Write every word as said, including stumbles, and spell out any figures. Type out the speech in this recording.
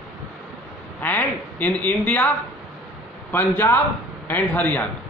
And in India, Punjab and Haryana.